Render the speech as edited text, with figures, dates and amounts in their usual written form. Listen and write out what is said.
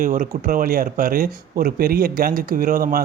ஒரு குற்றவாளியாக இருப்பார். ஒரு பெரிய கேங்குக்கு விரோதமாக.